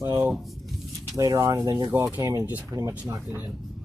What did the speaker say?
Later on, and then your goal came and just pretty much knocked it in.